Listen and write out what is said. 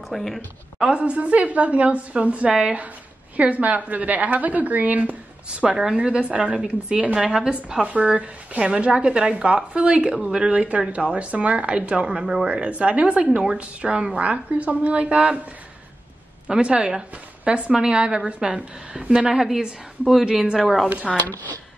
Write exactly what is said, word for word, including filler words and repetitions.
Clean. Also, since I have nothing else to film today, here's my outfit of the day. I have like a green sweater under this. I don't know if you can see it. And then I have this puffer camo jacket that I got for like literally thirty dollars somewhere. I don't remember where it is. So I think it was like Nordstrom Rack or something like that. Let me tell you, best money I've ever spent. And then I have these blue jeans that I wear all the time.